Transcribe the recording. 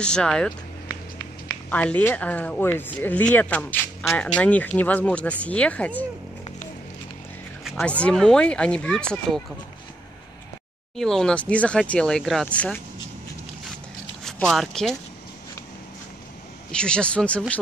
Съезжают, а летом на них невозможно съехать, а зимой они бьются током. Мила у нас не захотела играться в парке. Еще сейчас солнце вышло.